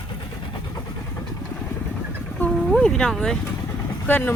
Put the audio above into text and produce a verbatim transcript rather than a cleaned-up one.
โอ้ยพี่น้องเอ้ย เพื่อน